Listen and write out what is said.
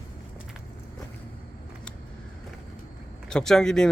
적장 길이는